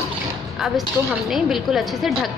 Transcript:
अब इसको हमने बिल्कुल अच्छे से ढक